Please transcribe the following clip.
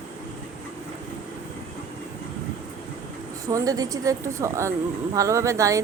সন্ধে দিচ্ছি তো একটু ভালোভাবে দাঁড়িয়ে।